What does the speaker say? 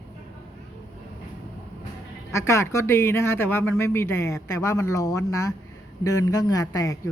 อากาศก็ดีนะคะ แต่ว่ามันไม่มีแดด แต่ว่ามันร้อนนะ เดินก็เหงื่อแตกอยู่